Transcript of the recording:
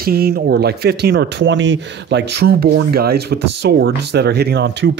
Or like 15 or 20 like Trueborn guys with the swords that are hitting on 2+.